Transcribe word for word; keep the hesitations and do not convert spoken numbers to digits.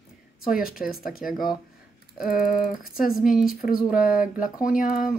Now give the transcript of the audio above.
Co jeszcze jest takiego? Yy, chcę zmienić fryzurę Glakonia.